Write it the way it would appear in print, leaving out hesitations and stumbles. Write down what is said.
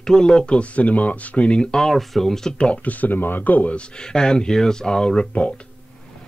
To a local cinema screening our films to talk to cinema goers. And here's our report.